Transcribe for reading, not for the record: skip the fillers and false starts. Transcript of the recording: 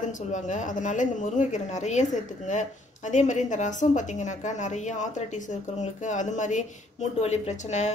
சொல்லுவாங்க. அதனால் இந்த முருங்கைக்கீரை நிறைய சேர்த்துக்குங்க. அதே மாதிரி இந்த ரசம் பார்த்திங்கனாக்கா நிறைய ஆர்த்ரைட்டிஸ் இருக்கிறவங்களுக்கு, அது மாதிரி மூட்டு வலி பிரச்சனை,